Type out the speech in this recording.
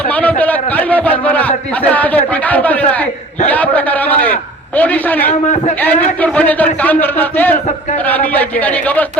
मानवतेला काळीमा फासणारा असा हा जो प्रकार झालेला आहे, या प्रकारामध्ये पोलिसांनी न्यायनिष्ठुरपणे जर काम करत असेल तर आम्ही या ठिकाणी गबस्त.